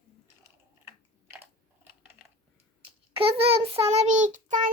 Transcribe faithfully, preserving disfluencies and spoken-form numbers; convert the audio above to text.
Kızım, sana bir iki tane.